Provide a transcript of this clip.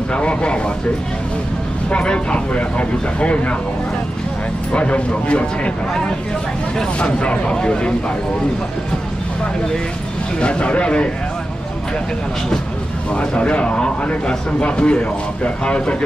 知我看偌济，看欲通话啊，后20块尔吼，我雄雄你予请来，按照到叫明白无你？来走了未？啊，走了吼，按呢共算我几个吼，后壁敲做。